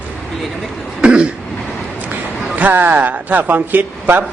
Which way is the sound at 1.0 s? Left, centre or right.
Centre.